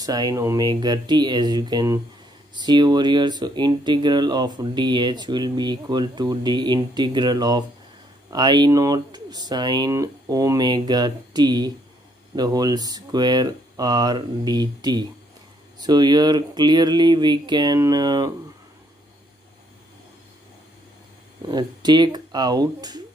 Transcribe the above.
Sine omega t, as you can see over here. So integral of dH will be equal to the integral of I naught sine omega t the whole square r dt. So here clearly we can take out.